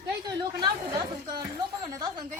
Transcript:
काही काही लोक नाव ठेवलं असेल का, लोक म्हणत असेल का.